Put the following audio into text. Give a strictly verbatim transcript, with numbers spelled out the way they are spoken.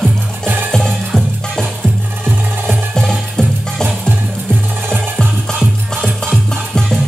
(no speech)